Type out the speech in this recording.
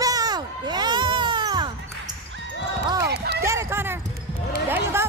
Rebound! Yeah! Oh, get it, Connor. There you go.